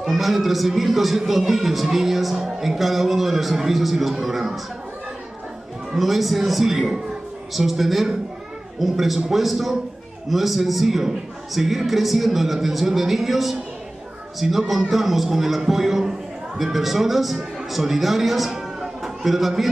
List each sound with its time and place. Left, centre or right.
0.0 s a man's voice: centre
5.9 s a man's voice: centre